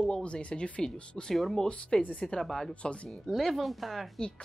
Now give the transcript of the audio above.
Ou ausência de filhos. O Sr. Mohs fez esse trabalho sozinho. Levantar e